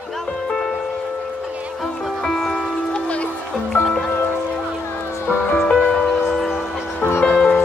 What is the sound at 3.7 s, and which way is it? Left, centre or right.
Music, left.